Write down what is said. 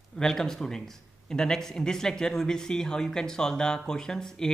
Welcome students. In this lecture we will see how you can solve the questions 8